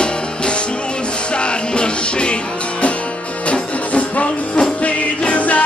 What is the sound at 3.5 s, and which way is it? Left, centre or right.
Music, left.